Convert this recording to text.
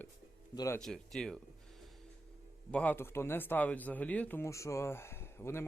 До речі, ті багато хто не ставить взагалі, тому що вони.